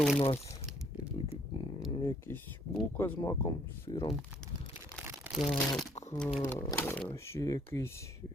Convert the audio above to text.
У нас ідуть якісь булка з маком, з сиром. Так, ще якийсь.